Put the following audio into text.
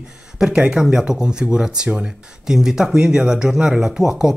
perché hai cambiato configurazione. Ti invita quindi ad aggiornare la tua copia.